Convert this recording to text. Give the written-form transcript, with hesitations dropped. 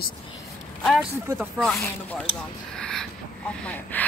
I actually put the front handlebars on off my.